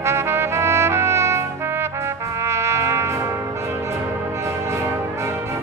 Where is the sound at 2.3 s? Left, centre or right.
Right.